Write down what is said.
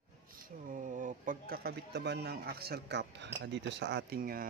So pagkakabit naman ng axle cap dito sa ating